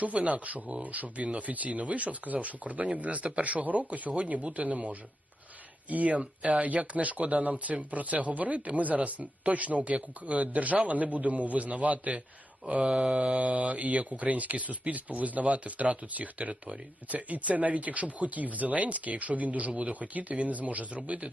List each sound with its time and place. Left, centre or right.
0.0 s speech: right